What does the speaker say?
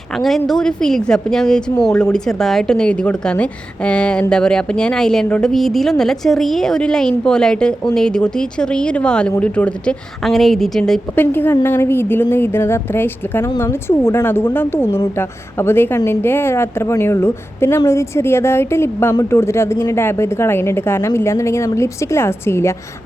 അങ്ങനെ എന്തോ ഒരു ഫീലിങ്സ്. അപ്പോൾ ഞാൻ വിചാരിച്ചു മുകളിലും കൂടി ചെറുതായിട്ടൊന്ന് എഴുതി കൊടുക്കാമെന്ന്. എന്താ പറയുക, അപ്പോൾ ഞാൻ ഐലൈനറോട് വീതിയിലൊന്നുമല്ല, ചെറിയ ഒരു ലൈൻ പോലായിട്ട് ഒന്ന് എഴുതി കൊടുത്തു. ഈ ചെറിയൊരു വാലും കൂടി ഇട്ട് കൊടുത്തിട്ട് അങ്ങനെ എഴുതിയിട്ടുണ്ട്. ഇപ്പോൾ എനിക്ക് കണ്ണങ്ങനെ വീതിയിലൊന്നും എഴുതുന്നത് അത്ര ഇഷ്ടമില്ല, കാരണം ഒന്നാമത് ചൂടാണ്, അതുകൊണ്ടാണ് തോന്നുന്നു കേട്ടോ. അപ്പോൾ ഇതേ കണ്ണിന്റെ അത്ര പണിയുള്ളൂ. പിന്നെ നമ്മളൊരു ചെറിയതായിട്ട് ലിപ് ബാം ഇട്ട് കൊടുത്തിട്ട് അതിങ്ങനെ ഡാബ് ചെയ്ത് കളയുന്നുണ്ട്. കാരണം ഇല്ലാന്നുണ്ടെങ്കിൽ നമ്മൾ ലിപ്സ്റ്റിക് ലാസ്റ്റ് ചെയ്യില്ല.